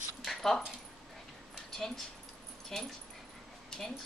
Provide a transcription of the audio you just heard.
Pop. Change. Change. Change.